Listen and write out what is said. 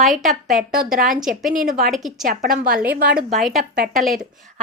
బయట పెట్టొద్దురా అని చెప్పి నేను వాడికి చెప్పడం వల్లే వాడు బయట పెట్టలేదు.